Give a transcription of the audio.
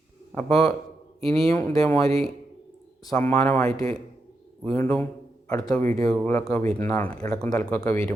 അപ്പോൾ ഇനിയും ഇതേമാതിരി സമ്മാനമായിട്ട് വീണ്ടും അടുത്ത വീഡിയോകളൊക്കെ വരുന്നതാണ്, ഇടക്കും തലക്കൊക്കെ വരും.